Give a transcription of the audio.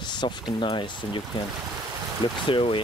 Soft and nice, and you can look through it.